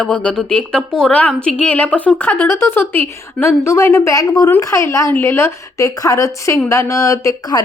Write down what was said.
बघत होती. एक तर पोरं आमची गेल्यापासून खादडतच होती. नंदुबाईनं बॅग भरून खायला आणलेलं ते खारट शेंगदाणं, ते.